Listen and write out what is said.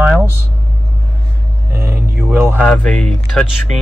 Miles. And you will have a touchscreen.